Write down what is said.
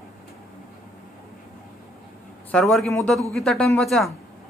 Server की मुद्दत को कितना टाइम बचा?